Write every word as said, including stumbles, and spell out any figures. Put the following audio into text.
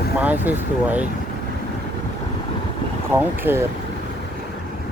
ไม้สวยๆของเขต